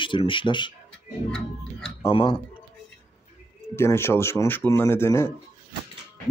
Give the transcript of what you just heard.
Değiştirmişler. Ama gene çalışmamış. Bunun nedeni.